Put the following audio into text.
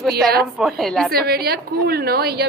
Gustaron por el Y se vería cool, ¿no? Y ya.